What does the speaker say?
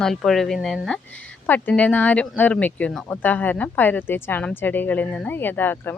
നൂൽപ്പുഴുവിൽ നിന്ന് പട്ടിൻ്റെ നാരും നിർമ്മിക്കുന്നു. ഉദാഹരണം പരുത്തി, ചണം ചെടികളിൽ നിന്ന് യഥാക്രമം.